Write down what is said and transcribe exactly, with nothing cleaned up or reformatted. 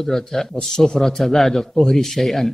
والصفرة بعد الطهر شيئا.